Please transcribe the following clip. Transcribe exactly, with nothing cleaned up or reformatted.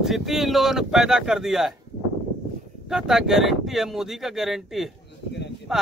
स्थिति इन लोगों ने पैदा कर दिया है। कहता गारंटी है, मोदी का गारंटी है।